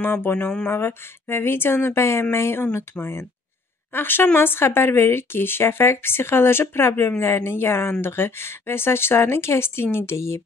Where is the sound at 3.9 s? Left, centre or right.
Left.